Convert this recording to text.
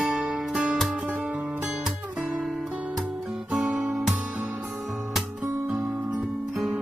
(no speech)